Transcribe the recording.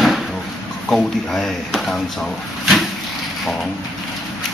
高啲，唉，間手綁。